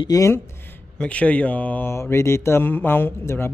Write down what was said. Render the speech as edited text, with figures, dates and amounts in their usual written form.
In. Make sure your radiator mount, the rubber.